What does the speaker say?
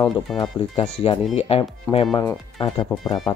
Untuk pengaplikasian ini memang ada beberapa